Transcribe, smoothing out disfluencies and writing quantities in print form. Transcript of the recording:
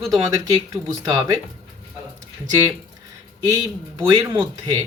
তোমাদেরকে একটু বুঝতে হবে যে এই বইয়ের মধ্যে।